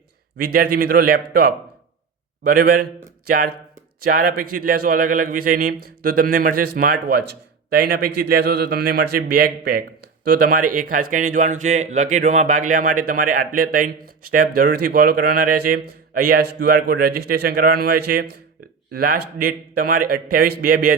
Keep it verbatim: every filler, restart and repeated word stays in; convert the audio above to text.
વિદ્યાર્થી મિત્રો, લેપટોપ, બરાબર? ચાર ચાર અપેક્ષિત લેશો અલગ અલગ વિષયની તો તમને મળશે સ્માર્ટ વોચ. ત્રણ અપેક્ષિત લેશો તો તમને મળશે બેગ પેક. તો તમારે એ ખાસ કરીને જોવાનું છે. લકી ડ્રોમાં ભાગ લેવા માટે તમારે આટલે ત્રણ સ્ટેપ જરૂરથી ફોલો કરવાના રહેશે. અહીંયા QR code registration કરવાનું હોય છે. લાસ્ટ ડેટ તમારે અઠ્યાવીસ બે બે.